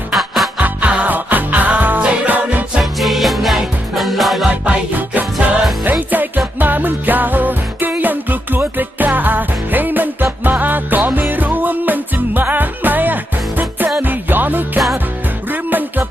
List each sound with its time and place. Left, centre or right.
0.1 s music: centre
0.6 s music: right
3.0 s music: centre
4.6 s music: right